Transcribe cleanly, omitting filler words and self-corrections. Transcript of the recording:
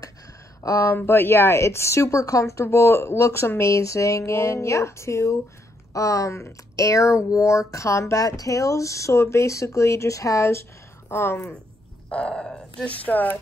But yeah, it's super comfortable, it looks amazing, and yeah. Two Air War Combat Tails. So it basically just has just